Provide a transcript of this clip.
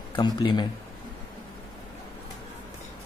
Complement.